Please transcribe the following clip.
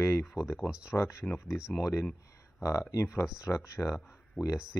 Way for the construction of this modern infrastructure we are seeing.